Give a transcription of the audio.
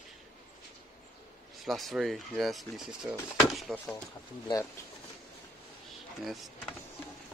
Slash 3, yes, this is the Schlosser cutting blade. Yes.